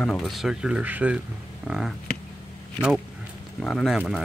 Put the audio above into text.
Kind of a circular shape. Nope, not an ammonite.